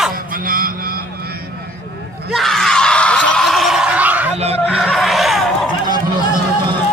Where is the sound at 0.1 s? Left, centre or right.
Right.